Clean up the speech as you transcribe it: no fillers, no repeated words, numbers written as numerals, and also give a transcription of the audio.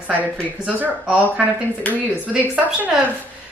Excited for you because those are all kind of things that you'll use, with the exception of